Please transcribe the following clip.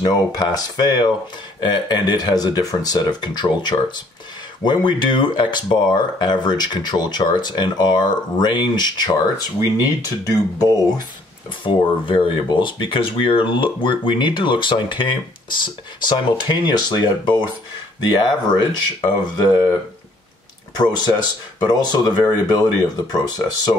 No, pass, fail, and it has a different set of control charts. When we do X bar, average control charts, and R, range charts, we need to do both for variables because we need to look simultaneously at both the average of the process, but also the variability of the process. So